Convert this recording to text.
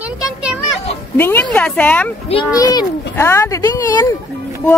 Dingin kan, Kema? Dingin nggak, Sam? Dingin. Ah, dingin.